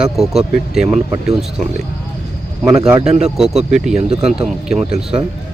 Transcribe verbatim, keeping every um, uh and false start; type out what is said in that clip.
Cocopeat తేమను పట్టి ఉంచుతుంది. మన గార్డెన్లో కోకోపీట్ ఎందుకంత ముఖ్యమో తెలుసా?